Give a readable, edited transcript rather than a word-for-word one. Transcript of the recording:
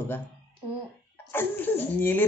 Kah? Nyilir.